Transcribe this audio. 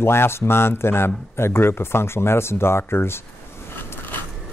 Last month in a group of functional medicine doctors.